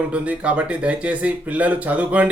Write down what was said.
ఉంటుంది. కాబట్టి దయచేసి పిల్లలు చదువుకోండి.